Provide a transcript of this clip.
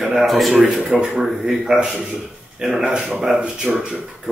Now. Costa Rica. Costa Rica. He pastors the International Baptist Church of